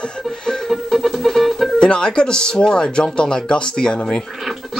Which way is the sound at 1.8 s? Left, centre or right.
Left.